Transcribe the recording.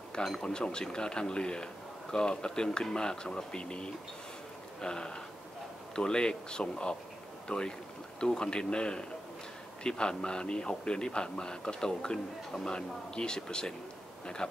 การขนส่งสินค้าทางเรือก็กระเตื้องขึ้นมากสำหรับปีนี้ ตัวเลขส่งออกโดยตู้คอนเทนเนอร์ ที่ผ่านมานี้ 6 เดือนที่ผ่านมาก็โตขึ้นประมาณ 20% นะครับ。